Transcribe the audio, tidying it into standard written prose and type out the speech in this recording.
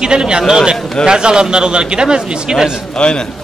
Gidelim yani, ne olacak? Evet. Terzi alanlar olarak gidemez miyiz? Gideriz. Aynen.